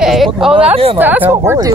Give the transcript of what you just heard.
Okay. Oh, that's what we're doing.